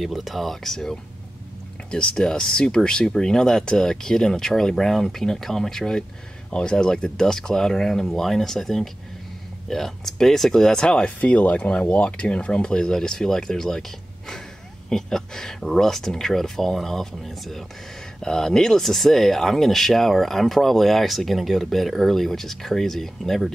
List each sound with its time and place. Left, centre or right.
0.0 s speech: centre
1.9 s speech: centre
11.1 s speech: left; by 23.5 s centre